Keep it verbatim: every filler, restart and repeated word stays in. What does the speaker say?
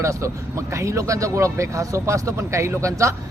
असतो. मग काही लोकांचा गोळाफेक हा सोपा असतो, पण काही लोकांचा.